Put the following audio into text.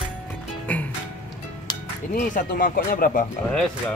Ini satu mangkoknya berapa?